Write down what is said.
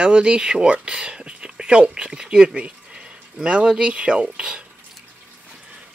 Melody Schultz, excuse me. Melody Schultz.